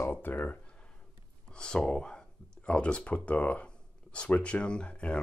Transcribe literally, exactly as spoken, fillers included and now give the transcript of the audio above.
Out there. So I'll just put the switch in and